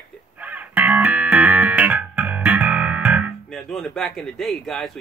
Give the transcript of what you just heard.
Now, during the back in the day, guys were